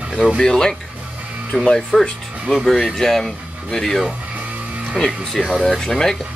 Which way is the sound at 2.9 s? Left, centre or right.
Centre.